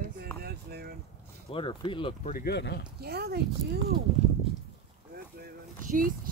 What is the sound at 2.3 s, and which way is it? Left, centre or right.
Speech, left.